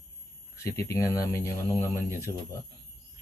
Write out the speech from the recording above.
Kasi titingnan namin yung anong laman dyan sa baba.